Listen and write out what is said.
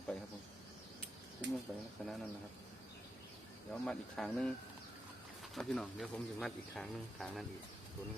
ไปครับผม คุ้มลงไปลักษณะนั้นนะครับ เดี๋ยวมัดอีกขางนึง นะพี่น้องเดี๋ยวผมจะมัดอีกขางนึงขางนั้นอีกตัวนึง